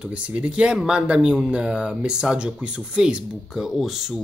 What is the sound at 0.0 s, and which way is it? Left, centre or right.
Speech, centre.